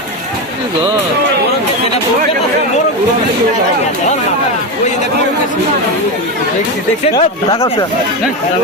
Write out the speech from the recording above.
Dhaka.